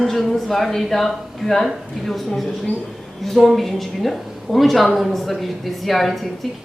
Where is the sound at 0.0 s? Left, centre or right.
Centre.